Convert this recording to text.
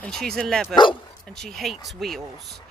And she's 11 and she hates wheels.